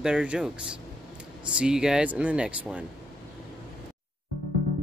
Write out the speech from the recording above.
Better jokes. See you guys in the next one.